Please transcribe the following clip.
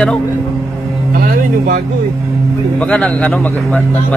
Ano? Kala namin yung bago eh. Baka nag, ano, mag.